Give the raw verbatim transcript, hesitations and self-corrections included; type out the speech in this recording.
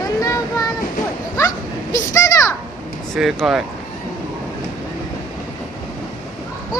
サンダーバードっぽい。あ、ピスタだ。正解。